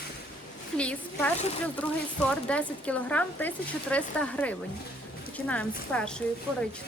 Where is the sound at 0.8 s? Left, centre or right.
Centre.